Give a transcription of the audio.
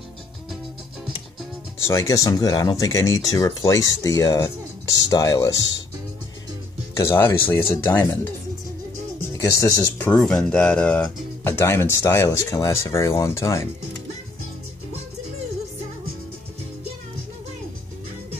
So I guess I'm good. I don't think I need to replace the stylus, because obviously it's a diamond. I guess this is proven that a diamond stylus can last a very long time.